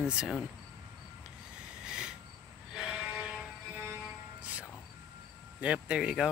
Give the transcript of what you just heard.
Soon. So, yep, there you go.